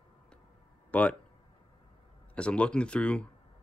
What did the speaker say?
But as I'm looking through